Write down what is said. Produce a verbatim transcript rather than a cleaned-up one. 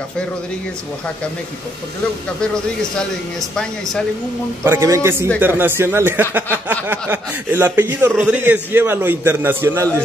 Café Rodríguez, Oaxaca, México. Porque luego Café Rodríguez sale en España y salen un montón. Para que vean que es internacional. El apellido Rodríguez lleva lo internacional.